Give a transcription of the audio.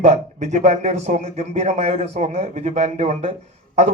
ബിജിബാലിന്റെ ഒരു സോങ്, ഗംഭീരമായ ഒരു സോങ് ബിജിബാലിന്റെ ഉണ്ട്. അത്.